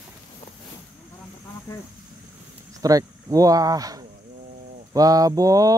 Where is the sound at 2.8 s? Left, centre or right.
Centre.